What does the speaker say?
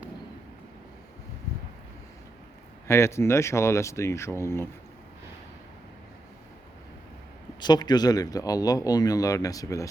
Həyətində şəlaləsi də inşa olunub. Çox gözəl evdir. Allah olmayanları nəsib eləsin.